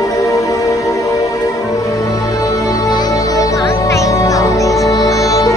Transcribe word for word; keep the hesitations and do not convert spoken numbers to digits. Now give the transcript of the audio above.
佢講秘密。